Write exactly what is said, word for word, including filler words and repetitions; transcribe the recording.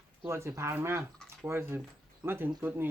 กลัวสิผ่านมากลัวสิมาถึงจุดนี้